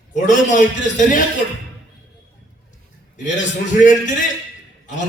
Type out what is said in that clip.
ಕೊಡೋ ಮಾಹಿತಿನ ಸರಿಯಾಗಿ ಕೊಡ್ರಿ. ನೀವೇನೋ ಸುಳ್ಳು ಸುಳ್ಳು ಹೇಳ್ತೀರಿ. ಅವನು.